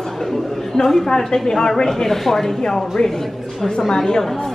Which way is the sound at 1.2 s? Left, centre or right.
Centre.